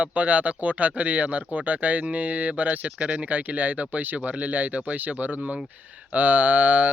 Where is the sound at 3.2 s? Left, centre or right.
Right.